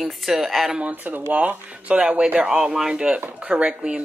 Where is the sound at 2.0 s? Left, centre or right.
Right.